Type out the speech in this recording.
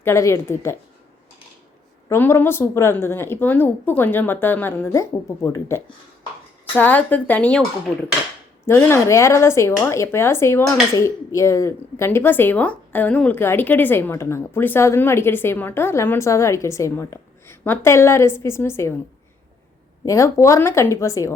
கிளறி எடுத்துக்கிட்டேன். ரொம்ப ரொம்ப சூப்பராக இருந்ததுங்க. இப்போ வந்து உப்பு கொஞ்சம் பத்தாத மாதிரி இருந்தது, உப்பு போட்டுக்கிட்டேன். சாதத்துக்கு தனியாக உப்பு போட்டிருக்கேன். இது வந்து நாங்கள் ரேராக தான் செய்வோம், எப்போயாவது செய்வோம். ஆனால் கண்டிப்பாக செய்வோம். அது வந்து உங்களுக்கு அடிக்கடி செய்ய மாட்டோம். நாங்கள் புளி சாதமும் அடிக்கடி செய்ய மாட்டோம், லெமன் சாதம் அடிக்கடி செய்ய மாட்டோம். மற்ற எல்லா ரெசிபிஸுமே செய்வோங்க. எங்கேயாவது போகிறோன்னா கண்டிப்பாக செய்வோம்.